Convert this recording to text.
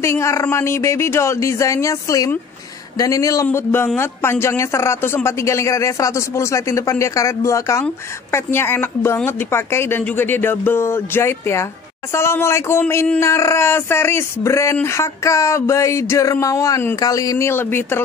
Armani Baby Doll, desainnya slim dan ini lembut banget, panjangnya 143, lingkar dia 110, sleting depan dia karet belakang, petnya enak banget dipakai dan juga dia double jahit ya. Assalamualaikum, Inara series brand HK by Dermawan. Kali ini lebih